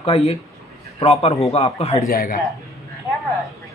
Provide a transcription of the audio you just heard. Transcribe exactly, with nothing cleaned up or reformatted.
आपका ये प्रॉपर होगा, आपका हट जाएगा।